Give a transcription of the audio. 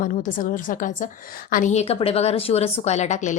होतं सगळं सकाळचं. आणि हे कपडे बघा रशीवरच सुकायला टाकलेले.